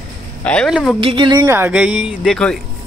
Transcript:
अरे मतलब बुग्गी की लिंग आ गई देखो।